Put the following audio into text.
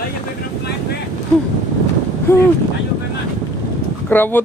Keraput.